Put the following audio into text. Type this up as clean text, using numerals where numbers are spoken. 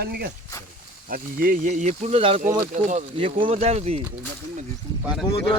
का आता हे हे हे पूर्ण झाड कोमत, हे कोमत जायला होती. कोमतून.